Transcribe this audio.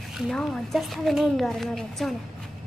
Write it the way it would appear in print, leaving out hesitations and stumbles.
No, già sta venendo, hanno ragione.